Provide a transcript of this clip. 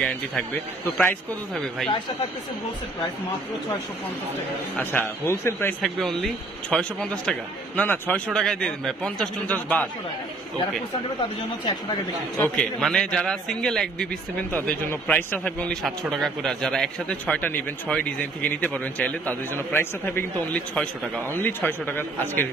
Guarantee থাকবে। তো price কত থাকবে ভাই? প্রাইসটা থাকতেছে হোলসেল প্রাইস মাত্র 650 টাকা। আচ্ছা, হোলসেল প্রাইস থাকবে অনলি 650 টাকা। না না, 600 টাকায় দিয়ে দিন ভাই, 50-50 বাদ। ওকে, তাদের জন্য হচ্ছে 100 টাকা বেশি। ওকে, মানে যারা সিঙ্গেল 1-2 পিস নেবেন তাদের জন্য প্রাইসটা থাকবে অনলি 700 টাকা করে। আর যারা একসাথে 6টা নেবেন, 6 ডিজাইন থেকে নিতে পারবেন চাইলে, তাদের জন্য প্রাইসটা থাকবে কিন্তু অনলি 600 টাকা, অনলি 600 টাকা আজকের।